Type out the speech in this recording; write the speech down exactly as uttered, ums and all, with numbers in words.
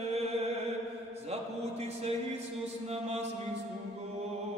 Zaputi se Isus na Maslinsku goru.